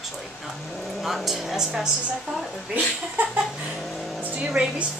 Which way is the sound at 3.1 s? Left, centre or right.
Right.